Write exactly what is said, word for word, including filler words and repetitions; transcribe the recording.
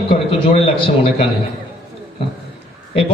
করে একটু জোরে লাগছে মনে কানে। হ্যাঁ। এই।